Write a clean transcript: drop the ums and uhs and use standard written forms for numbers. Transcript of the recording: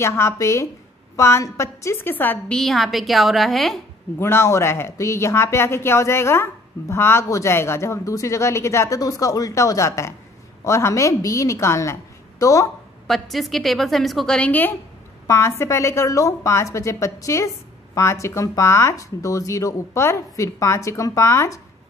यहाँ पे 25 के साथ b यहाँ पे क्या हो रहा है, गुणा हो रहा है, तो ये यहाँ पे आके क्या हो जाएगा, भाग हो जाएगा। जब हम दूसरी जगह लेके जाते हैं तो उसका उल्टा हो जाता है और हमें b निकालना है। तो 25 के टेबल से हम इसको करेंगे, 5 से पहले कर लो, 5 पचे 25, 5 एकम 5, 2 0 ऊपर, फिर 5 एकम 5,